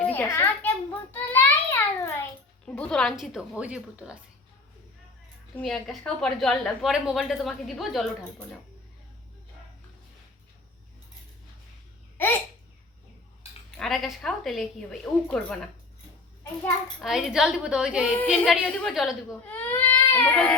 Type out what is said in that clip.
এদিকে আসো। বোতল আনছি তো, ওই যে বোতল আছে। তুমি এক গ্লাস খাও, পরে জল, পরে মোবাইলটা তোমাকে দিব, জলও ঢালবো, নাও। আর এক গ্লাস খাও, তাহলে কি হবে? উ করবো না। এই যে জল দিব তো, ওই যে ট্রেন গাড়িও দিব, জলও দিব। মোবাইল।